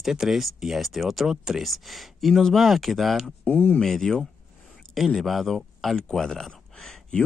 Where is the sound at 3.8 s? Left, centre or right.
Centre.